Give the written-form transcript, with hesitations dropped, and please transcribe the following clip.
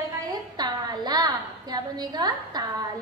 ये ताला। क्या बनेगा? ताला।